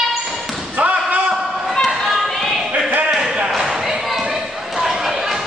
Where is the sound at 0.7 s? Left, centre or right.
Right.